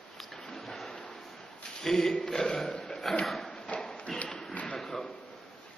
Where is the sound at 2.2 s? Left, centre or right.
Left.